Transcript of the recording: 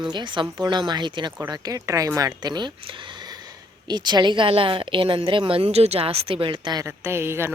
ನಿಮಗೆ ಸಂಪೂರ್ಣ ಮಾಹಿತಿನ ಕೊಡೋಕ್ಕೆ ಟ್ರೈ ಮಾಡ್ತೀನಿ. ಈ ಚಳಿಗಾಲ ಏನಂದರೆ ಮಂಜು ಜಾಸ್ತಿ ಬೀಳ್ತಾ ಇರುತ್ತೆ. ಈಗ.